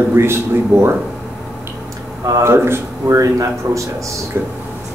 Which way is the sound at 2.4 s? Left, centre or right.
Right.